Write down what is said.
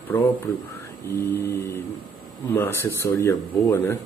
Próprio e uma assessoria boa, né?